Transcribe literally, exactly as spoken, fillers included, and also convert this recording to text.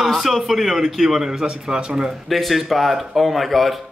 It was so funny though in the queue on it. It was actually class, wasn't it? This is bad. Oh my god.